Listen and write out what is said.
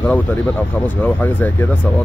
غراوي تقريبا أو 5 غراوي حاجة زي كده، سواء.